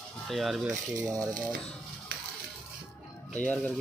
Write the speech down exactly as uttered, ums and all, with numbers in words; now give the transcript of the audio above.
तैयार भी रखी हुई है हमारे पास, तैयार करके।